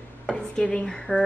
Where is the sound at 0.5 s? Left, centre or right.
Centre.